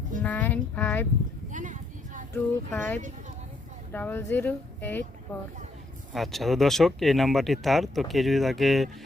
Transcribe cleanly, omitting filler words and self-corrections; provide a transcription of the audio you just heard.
95250084। আচ্ছা, তো দর্শক, এই নাম্বারটি তার। তো কেউ যদি তাকে